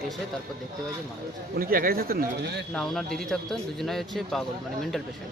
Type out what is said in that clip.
এসে তারপর দেখতে পাই যে মারা গেছে। উনি কি একাই থাকতেন নাকি? না, ওনার দিদি থাকতেন, দুজনাই হচ্ছে পাগল, মানে মেন্টাল পেশেন্ট।